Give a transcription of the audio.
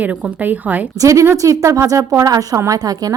এরকমটাই হয়। যেদিন হচ্ছে ইফতার ভাজার পর আর সময় থাকে না।